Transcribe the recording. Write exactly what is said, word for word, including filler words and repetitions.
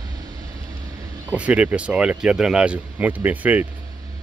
Confira aí, pessoal, olha aqui a drenagem muito bem feita.